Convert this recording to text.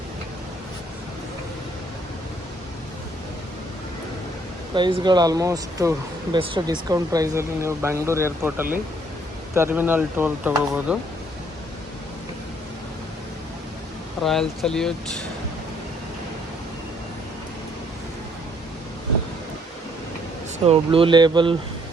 ಪ್ರೈಸ್ಗಳು almost best discount ಪ್ರೈಸಲ್ಲಿ ನೀವು Bangalore ಏರ್ಪೋರ್ಟಲ್ಲಿ terminal toll ತೊಗೋಬೋದು. Royal Salute, so Blue Label.